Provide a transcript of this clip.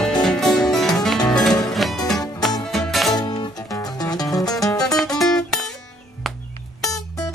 (no speech)